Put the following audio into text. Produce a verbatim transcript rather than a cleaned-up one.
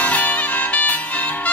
(no speech)